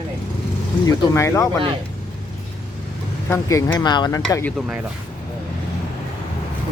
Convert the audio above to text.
มันอยู่ตรงไหนล้อวันนี้ ช่างเก่งให้มาวันนั้นจักอยู่ตรงไหนหรอ